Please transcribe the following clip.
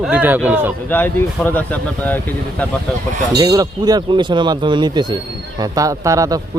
2 টাকা কমিশন। যা এদিকে খরচ আছে আপনার কেজিতে 4-5 টাকা খরচা। যেগুলো কুরিয়ার কন্ডিশনের মাধ্যমে নিতেছে, হ্যাঁ, তারা তো।